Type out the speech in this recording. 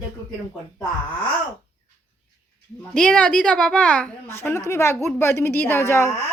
দেখো কিরম কর দাও। দিয়ে দাও, দিয়ে দাও বাবা। শোনো, তুমি বা গুড বয়, তুমি দিয়ে দাও, যাও।